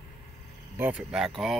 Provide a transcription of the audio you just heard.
Buff it back all